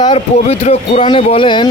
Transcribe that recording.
তার পবিত্র কোরআনে বলেন,